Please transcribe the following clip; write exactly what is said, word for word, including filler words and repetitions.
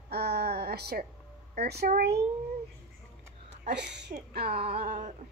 Uh, Ursaring? A uh.